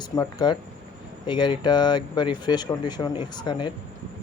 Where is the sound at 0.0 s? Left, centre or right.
Centre.